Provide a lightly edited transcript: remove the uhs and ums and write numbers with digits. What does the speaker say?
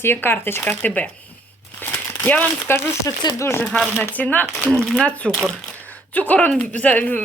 Є карточка АТБ. Я вам скажу, що це дуже гарна ціна на цукор. Цукор он.